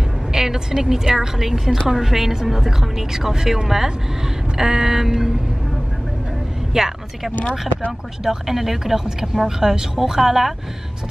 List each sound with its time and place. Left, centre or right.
0.3 s a woman's voice: centre
6.7 s speech: right
8.2 s a woman's voice: centre
9.6 s a woman's voice: centre